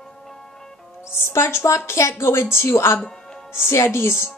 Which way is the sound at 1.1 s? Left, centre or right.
Left.